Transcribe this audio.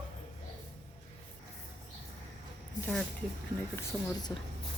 झाड ते पूर्ण इकडं समोरचं.